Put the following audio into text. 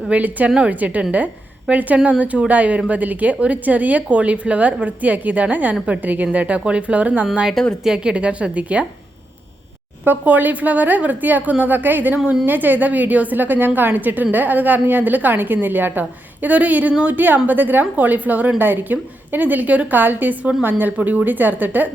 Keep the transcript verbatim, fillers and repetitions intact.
വെളിച്ചെണ്ണ ഒഴിച്ചിട്ടുണ്ട്. വെളിച്ചെണ്ണ ഒന്ന് ചൂടായി വരുമ്പോൾ ഇതിലേക്ക് ഒരു ചെറിയ കോളിഫ്ലവർ വൃത്തിയാക്കിയതാണ് ഞാനിപ്പോൾ ഇട്ടിരിക്കുന്നത് കേട്ടോ. കോളിഫ്ലവർ നന്നായിട്ട് വൃത്തിയാക്കി എടുക്കാൻ ശ്രദ്ധിക്കുക. ഇപ്പോൾ കോളിഫ്ലവർ വൃത്തിയാക്കുന്നതൊക്കെ ഇതിന് മുന്നേ ചെയ്ത വീഡിയോസിലൊക്കെ ഞാൻ കാണിച്ചിട്ടുണ്ട്. അത് കാരണം ഞാൻ ഇതിൽ കാണിക്കുന്നില്ല കേട്ടോ. ഇതൊരു ഇരുന്നൂറ്റി അമ്പത് ഗ്രാം കോളിഫ്ലവർ ഉണ്ടായിരിക്കും. ഇനി ഇതിലേക്ക് ഒരു കാൽ ടീസ്പൂൺ മഞ്ഞൾപ്പൊടി കൂടി ചേർത്തിട്ട്.